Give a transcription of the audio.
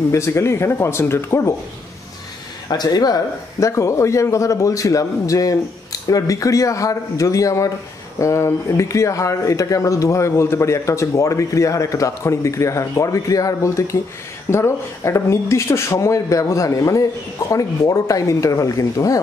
Basically এখানে concentrate করব। আচ্ছা, এবার দেখো ওই যে আমি কথাটা বলছিলাম যে এবার বিক্রিয়া হার, যদি আমার বিক্রিয়া হার, এটাকে আমরা তো দুভাবে বলতে পারি, একটা হচ্ছে গড় বিক্রিয়া হার, একটা তাৎক্ষণিক বিক্রিয়া হার। গড় বিক্রিয়া হার বলতে কি, ধরো একটা নির্দিষ্ট সময়ের ব্যবধানে, মানে অনেক বড় টাইম ইন্টারভাল কিন্তু, হ্যাঁ।